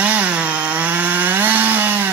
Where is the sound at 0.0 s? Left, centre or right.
Centre.